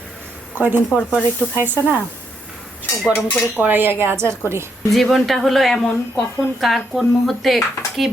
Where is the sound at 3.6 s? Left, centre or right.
Right.